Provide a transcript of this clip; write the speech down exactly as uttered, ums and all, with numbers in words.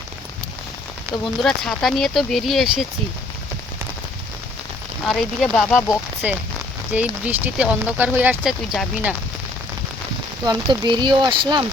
তো বন্ধুরা, ছাতা নিয়ে তো বেরিয়ে এসেছি, আর এইদিকে বাবা বকছে যে এই বৃষ্টিতে অন্ধকার হয়ে আসছে, তুই যাবি না। তো আমি তো বেরিয়েও আসলাম।